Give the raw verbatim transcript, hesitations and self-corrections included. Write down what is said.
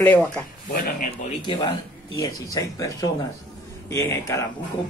Acá. Bueno, en el boliche van dieciséis personas y en el Calambuco.